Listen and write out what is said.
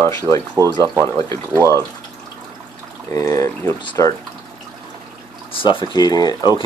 Actually like close up on it like a glove, and he'll just start suffocating it.